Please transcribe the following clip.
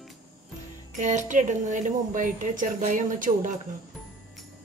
Carrot ഇടുന്നതിന് മുമ്പായിട്ട് ചെറുതായി ഒന്ന് ചൂടാക്കണം.